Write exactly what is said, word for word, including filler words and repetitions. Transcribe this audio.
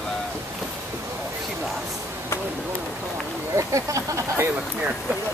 She laughs. Kayla, come here.